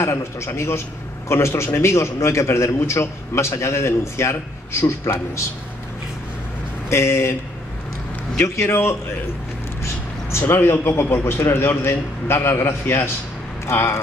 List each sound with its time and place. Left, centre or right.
0.0 s a man's voice: left
6.9 s a man's voice: left
8.5 s a man's voice: left
10.5 s a man's voice: left